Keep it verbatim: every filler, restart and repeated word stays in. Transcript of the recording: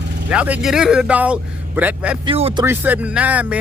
Y'all can get into the dog, but that, that fuel three seventy-nine, man.